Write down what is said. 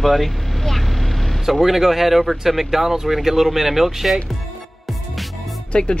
Buddy? Yeah. So we're going to go ahead over to McDonald's. We're going to get a little man a milkshake. Take the